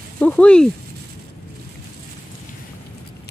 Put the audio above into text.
Uhuy.